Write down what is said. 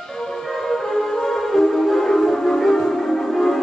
(no speech)